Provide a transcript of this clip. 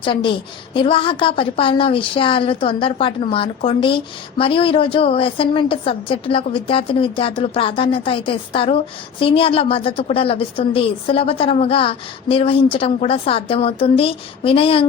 నిర్వాహక పరిపాలనా విషయాలు తొందరపాటును మానుకోండి. మరియు ఈరోజు అసైన్మెంట్ సబ్జెక్టులకు విద్యార్థిని విద్యార్థులు ప్రాధాన్యత అయితే ఇస్తారు. సీనియర్ల మద్దతు కూడా లభిస్తుంది. సులభతరముగా నిర్వహించడం కూడా సాధ్యమవుతుంది. వినయంగా.